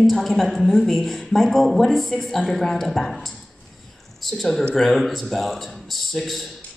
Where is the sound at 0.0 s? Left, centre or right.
Centre.